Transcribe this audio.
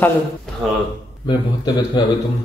खा लो। हाँ मेरा बहुत तबीयत खराब है, तुम।